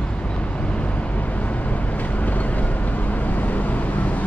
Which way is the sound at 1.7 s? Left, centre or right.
Left.